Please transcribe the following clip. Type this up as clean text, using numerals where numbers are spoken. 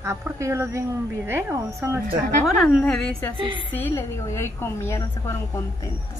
Ah, porque yo los vi en un video, son los charoras, me dice así, sí, le digo, y ahí comieron, se fueron contentos.